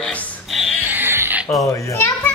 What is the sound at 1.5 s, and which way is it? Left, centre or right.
Speech, left.